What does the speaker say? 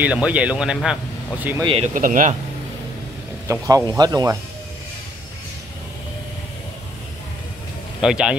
Là mới về luôn anh em ha. Oxy mới về được cái tuần á. Trong kho cũng hết luôn rồi. Rồi chào.